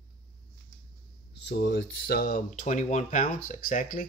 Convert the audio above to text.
So it's 21 pounds exactly.